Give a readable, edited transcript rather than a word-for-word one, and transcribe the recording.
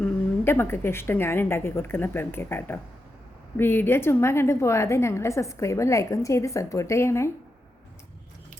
എന്റെ മക്കൾക്ക് ഇഷ്ടം ഞാൻ ഉണ്ടാക്കി കൊടുക്കുന്ന പ്ലം കേക്കാട്ടോ. വീഡിയോ ചുമ്മാ കണ്ട് പോകാതെ ഞങ്ങളെ സബ്സ്ക്രൈബും ലൈക്കും ചെയ്ത് സപ്പോർട്ട് ചെയ്യണേ.